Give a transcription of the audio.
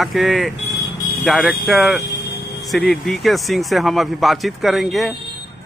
के director Shri DK Singh से हम अभी बातचीत करेंगे।